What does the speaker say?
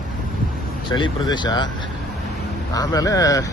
ಚಳಿ ಪ್ರದೇಶ. ಆಮೇಲೆ.